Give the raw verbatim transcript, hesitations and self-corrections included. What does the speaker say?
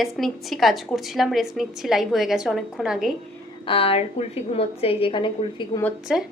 Rest নিচ্ছি, কাজ করছিলাম, রেস্ট নিচ্ছি, লাইভ হয়ে গেছে অনেকক্ষণ আগেই। আর কুলফি ঘুমোচ্ছে, এই যে এখানে কুলফি ঘুমোচ্ছে।